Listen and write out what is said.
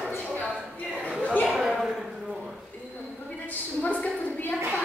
Nie. Bo widać, Szymborska podbija.